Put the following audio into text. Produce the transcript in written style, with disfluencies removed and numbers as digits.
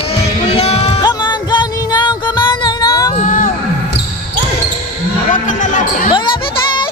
Kuya! Come on, go, Ninong! Come on, Ninong! Huwag ka na lang. Kuya Biteng!